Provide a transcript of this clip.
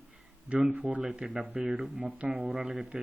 Zone 4లో అయితే 77, మొత్తం ఓవరాల్గా అయితే.